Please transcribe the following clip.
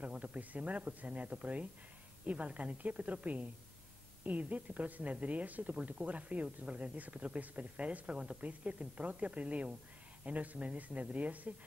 Πραγματοποιεί σήμερα από τις 9 το πρωί η Βαλκανική Επιτροπή. Η δίτη πρώτη συνεδρίαση του Πολιτικού Γραφείου της Βαλκανικής Επιτροπής της Περιφέρειας πραγματοποιήθηκε την 1η Απριλίου, ενώ η σημερινή συνεδρίαση